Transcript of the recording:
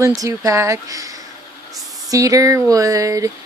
2-pack cedar wood.